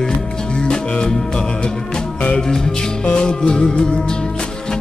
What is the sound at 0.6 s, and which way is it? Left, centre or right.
Music, left.